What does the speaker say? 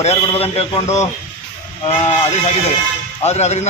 ಪರಿಹಾರ ಕೊಡ್ಬೇಕಂತ ಹೇಳ್ಕೊಂಡು ಆದೇಶ ಆಗಿದೆ. ಆದರೆ ಅದರಿಂದ.